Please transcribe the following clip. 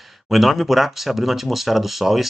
Um enorme buraco se abriu na atmosfera do Sol e